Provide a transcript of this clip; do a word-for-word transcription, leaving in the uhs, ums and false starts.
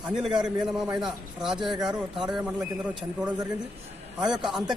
అనిల్ గారి మేనమామైన రాజయ్య గారు తాడవే మండల కేంద్రంలో చనిపోవడం జరిగింది. ఆ యొక్క అంత్య.